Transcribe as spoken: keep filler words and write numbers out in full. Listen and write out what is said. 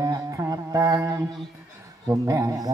ខតាំងគុមង្គ។